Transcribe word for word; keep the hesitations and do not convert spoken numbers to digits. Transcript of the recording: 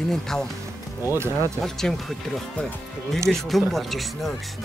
Энэ таван. Оо за. Болж юм өдөр байхгүй юу? Нэгээс түн болж ирсэн өө гэсэн.